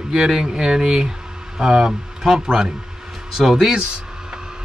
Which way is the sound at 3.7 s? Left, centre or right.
Right.